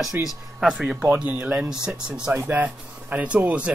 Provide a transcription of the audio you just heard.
Accessories. That's where your body and your lens sits inside there, and it's all zipped.